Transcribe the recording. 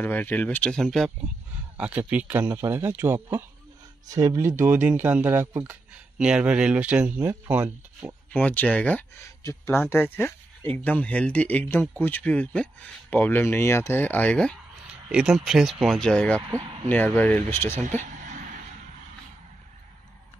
By railway station पे आपको आके पिक करना पड़ेगा, जो आपको सेफली 2 दिन के अंदर आपको near by railway station में पहुंच जाएगा। जो प्लांट है एकदम हेल्दी, एकदम कुछ भी उसमें प्रॉब्लम नहीं आता है, आएगा, एकदम फ्रेश पहुंच जाएगा आपको near by railway station पे।